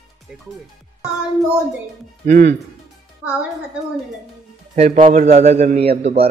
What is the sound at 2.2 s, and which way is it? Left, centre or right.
Speech, right.